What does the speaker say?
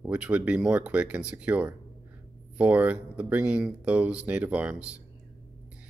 Which would be more quick and secure, for the bringing those native arms.